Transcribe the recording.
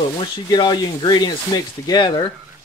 But once you get all your ingredients mixed together,